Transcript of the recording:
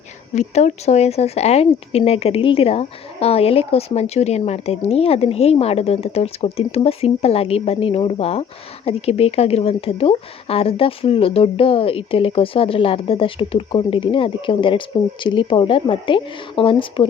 Without soya sauce and vinegar ಇಲ್ದಿರ ಎಲೆಕೋಸು manchurian ಮಾಡ್ತಾಯಿದ್ದೀನಿ. ಅದನ್ನು ಹೇಗೆ ಮಾಡೋದು ಅಂತ ತೋರಿಸ್ಕೊಡ್ತೀನಿ. ತುಂಬ ಸಿಂಪಲ್ಲಾಗಿ ಬನ್ನಿ ನೋಡುವ. ಅದಕ್ಕೆ ಬೇಕಾಗಿರುವಂಥದ್ದು ಅರ್ಧ ಫುಲ್ ದೊಡ್ಡ ಇತ್ತು ಎಲೆಕೋಸು, ಅದರಲ್ಲಿ ಅರ್ಧದಷ್ಟು ತುರ್ಕೊಂಡಿದ್ದೀನಿ. ಅದಕ್ಕೆ 1-2 spoon chilli powder ಮತ್ತು 1 ಸ್ಪೂನ್.